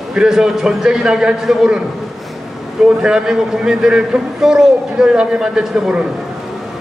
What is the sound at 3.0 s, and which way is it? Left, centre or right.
A man's voice, centre.